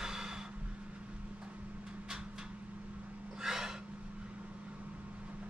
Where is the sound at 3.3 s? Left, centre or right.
Centre.